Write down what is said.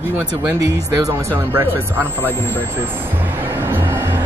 We went to Wendy's. They was only selling breakfast. I don't feel like getting breakfast.